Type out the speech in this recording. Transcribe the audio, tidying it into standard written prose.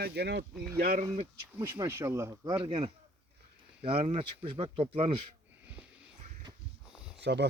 Gene o yarınlık çıkmış maşallah. Var gene. Yarına çıkmış bak, toplanır. Sabah.